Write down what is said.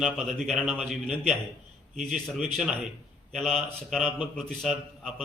पदाधिकाऱ्यांना माझी विनंती आहे, हे जे सर्वेक्षण आहे याला सकारात्मक प्रतिसाद आपण.